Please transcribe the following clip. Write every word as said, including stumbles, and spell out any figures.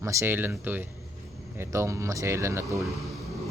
Maselan to eh. Ito ang maselan na tool.